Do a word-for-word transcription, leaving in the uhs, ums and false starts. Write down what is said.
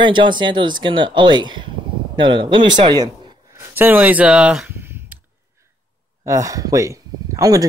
John Santos is gonna. Oh wait, no, no, no. Let me start again. So, anyways, uh, uh, wait. I'm gonna drink.